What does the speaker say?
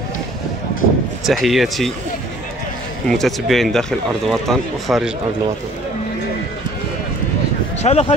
تحياتي المتتبعين داخل أرض الوطن وخارج أرض الوطن. شحال؟